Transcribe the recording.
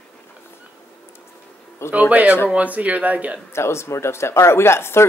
Nobody ever wants to hear that again. That was more dubstep. All right, we got